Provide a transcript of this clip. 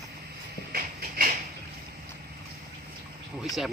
โอ้ยแซ่บ.